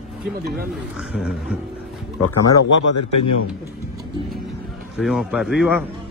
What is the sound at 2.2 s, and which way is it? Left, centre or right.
Speech, left.